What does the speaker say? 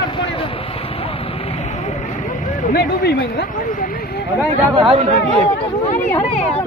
मैं डूबी मैं।